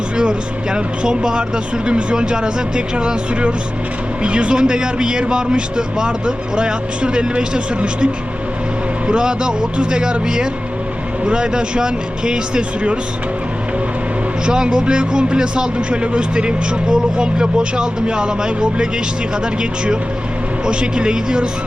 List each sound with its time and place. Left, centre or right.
0.2 s a man's voice: right
14.4 s a man's voice: right
20.7 s a man's voice: right